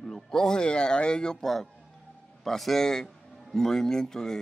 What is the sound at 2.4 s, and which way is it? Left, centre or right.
Speech, centre.